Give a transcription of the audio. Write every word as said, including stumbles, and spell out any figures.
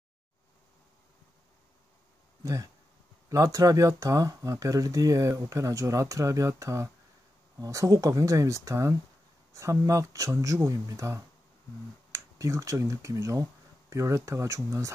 네, 라트라비아타, 아, 베르디의 오페라죠. 라트라비아타, 어, 서곡과 굉장히 비슷한 삼막 전주곡입니다. 음, 비극적인 느낌이죠. 비올레타가 죽는.